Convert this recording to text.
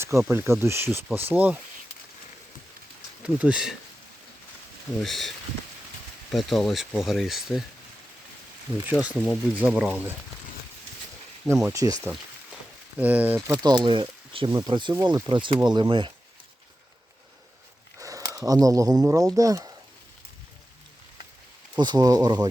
Капелька дощу спасла. Тут ось питалось погризти. Ну, вчасно, мабуть, забрали. Нема, чисто. Питали, чи ми працювали. Працювали ми аналогом Нуралде фосфоорганіка.